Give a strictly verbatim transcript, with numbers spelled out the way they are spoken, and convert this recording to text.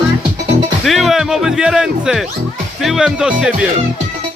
Tyłem obydwie ręce. Tyłem do siebie.